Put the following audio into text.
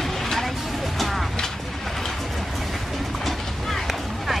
อะไร20ค่ะ ขาย